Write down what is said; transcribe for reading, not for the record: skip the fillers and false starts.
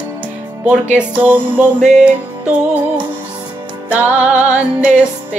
porque son momentos tan especiales.